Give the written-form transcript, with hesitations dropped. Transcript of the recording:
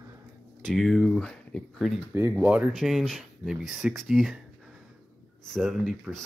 Do a pretty big water change, maybe 60, 70%